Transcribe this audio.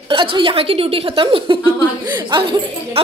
अच्छा, यहाँ की ड्यूटी खत्म। अब।